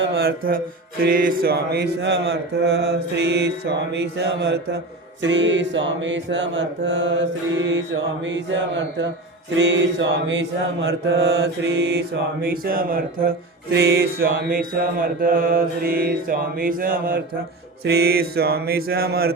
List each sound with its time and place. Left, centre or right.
0.0 s mantra: right